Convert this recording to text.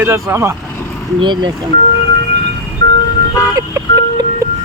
દશામાં. જય દશામાં.